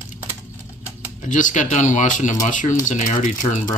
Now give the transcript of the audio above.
I just got done washing the mushrooms and they already turned brown.